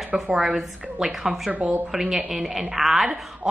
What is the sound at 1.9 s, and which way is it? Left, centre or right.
Speech, centre.